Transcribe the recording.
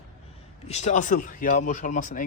İşte asıl yağ boşalmasını.